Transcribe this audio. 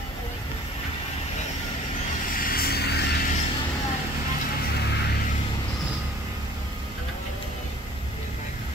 (no speech)